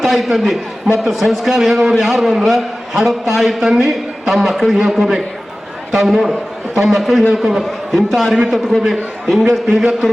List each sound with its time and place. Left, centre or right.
0.0 s a man's voice: centre
9.7 s a man's voice: centre